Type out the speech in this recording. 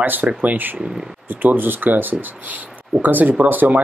Mais frequente de todos os cânceres. O câncer de próstata é o mais